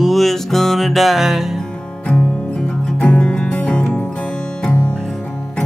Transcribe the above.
Who is gonna die?